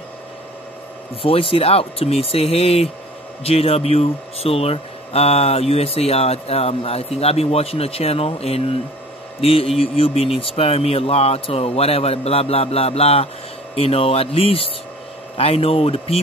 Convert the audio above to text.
Voice it out to me. Say, hey, JW Solar USA, I think I've been watching the channel and you've been inspiring me a lot, or whatever, blah, blah, blah, blah. You know, at least I know the people.